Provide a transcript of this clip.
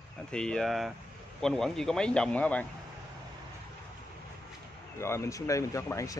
Thì quanh quẩn chỉ có mấy dòng hả các bạn. Rồi mình xuống đây mình cho các bạn xem.